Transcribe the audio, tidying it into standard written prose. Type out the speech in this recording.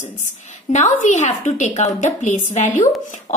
Now we have to take out the place value.